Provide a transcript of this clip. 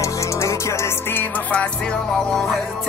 Nigga kill this Steve, if I see him, I won't hesitate.